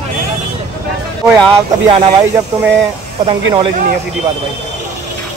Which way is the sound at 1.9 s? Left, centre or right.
Centre.